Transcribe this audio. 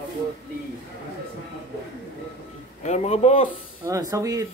Ayan mga boss. Sawit.